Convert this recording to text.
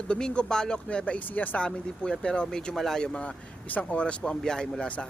Domingo Baloc, Nueva Ecija, sa amin din po yan, pero medyo malayo, mga isang oras po ang biyahe mula sa